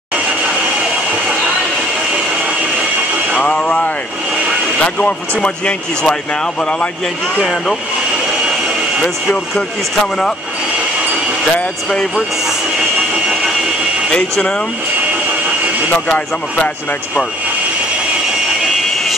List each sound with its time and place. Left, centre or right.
3.3 s a sound: centre
4.7 s vehicle: left
5.4 s speech: centre
14.1 s speech: centre